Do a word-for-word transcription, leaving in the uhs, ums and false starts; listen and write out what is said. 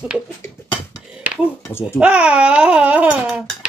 What's what? Ah.